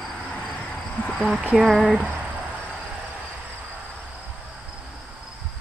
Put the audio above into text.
The backyard.